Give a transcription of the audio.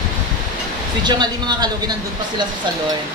Si Jamali, mga kalugit, nandun pa sila sa salon.